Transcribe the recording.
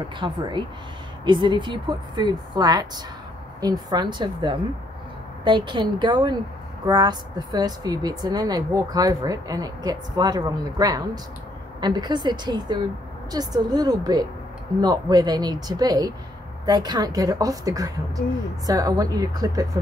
Recovery is that if you put food flat in front of them, they can go and grasp the first few bits and then they walk over it and it gets flatter on the ground. And because their teeth are just a little bit not where they need to be, they can't get it off the ground. So I want you to clip it from